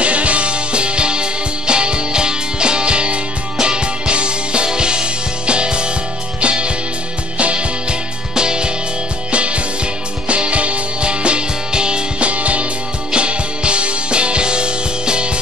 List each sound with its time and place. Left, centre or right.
0.0 s music: right